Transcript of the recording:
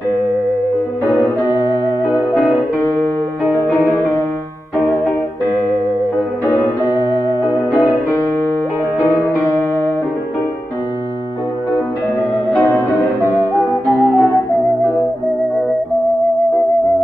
(no speech)